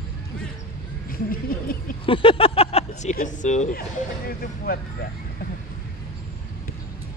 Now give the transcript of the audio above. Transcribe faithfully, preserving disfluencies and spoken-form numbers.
Si Yusuf. Yusuf buat dah.